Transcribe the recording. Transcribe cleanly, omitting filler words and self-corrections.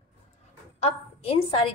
अब इन सारी